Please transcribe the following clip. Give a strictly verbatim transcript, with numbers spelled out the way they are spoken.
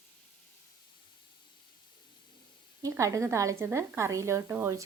ഈ കടുക് താളിച്ചത് കറിയിലോട്ട് ഒഴിച്ച്.